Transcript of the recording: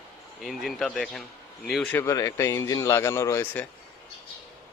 ইঞ্জিনটা দেখেন, নিউ শেপের একটা ইঞ্জিন লাগানো রয়েছে।